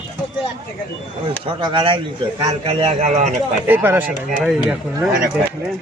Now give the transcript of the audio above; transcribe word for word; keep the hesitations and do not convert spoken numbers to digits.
ওই ছোটবেলায় নিচে কালকালিয়া গেল অনেক। এই পাড়া ভাই, এখন না।